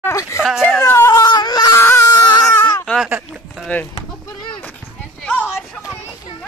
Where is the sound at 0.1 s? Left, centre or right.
Left.